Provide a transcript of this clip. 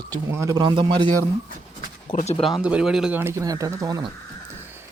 മൂന്നാല് ഭ്രാന്തന്മാർ ചേർന്ന് കുറച്ച് ഭ്രാന്ത് പരിപാടികൾ കാണിക്കണതായിട്ടാണ് തോന്നുന്നത്.